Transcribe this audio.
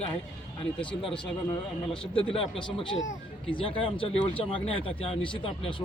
आहे आणि तहसीलदार साहेबांना आम्हाला शब्द दिला आपल्या समक्ष की ज्या काही आमच्या लेवलच्या मागण्या आहेत त्या निश्चित आपल्या.